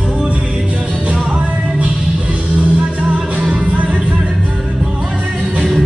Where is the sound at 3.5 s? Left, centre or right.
Right.